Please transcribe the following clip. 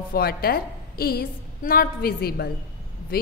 Water is not visible.